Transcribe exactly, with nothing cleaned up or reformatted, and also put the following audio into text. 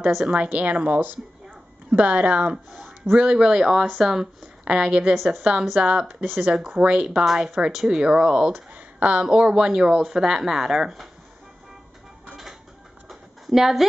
Doesn't like animals. But um, really, really awesome. And I give this a thumbs up. This is a great buy for a two-year-old, um, or one-year-old for that matter. Now this